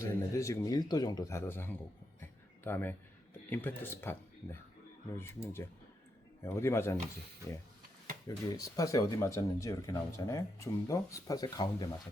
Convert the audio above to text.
했는데 지금 1도 정도 닫아서 한 거고. 네. 그다음에 impact spot. 네. 눌러주시면 이제 어디 맞았는지, 예. 여기 spot에 어디 맞았는지 이렇게 나오잖아요. 좀 더 spot의 가운데 맞았.